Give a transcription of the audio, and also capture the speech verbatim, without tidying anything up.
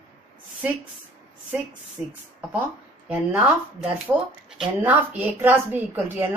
Six six six. அப்போ n of, therefore n of A cross B equal to n.